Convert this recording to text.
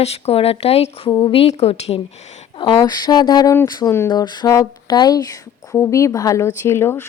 করাটাই খুবই কঠিন। অসাধারণ সুন্দর, সবটাই খুবই ভালো ছিল।